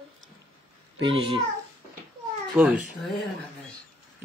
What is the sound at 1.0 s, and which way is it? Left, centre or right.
Speech, right.